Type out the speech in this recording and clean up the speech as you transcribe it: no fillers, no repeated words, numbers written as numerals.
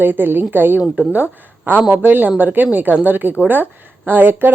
అయితే లింక్ అయ్యి ఉంటుందో ఆ మొబైల్ నెంబర్కే మీకు అందరికీ కూడా ఎక్కడ.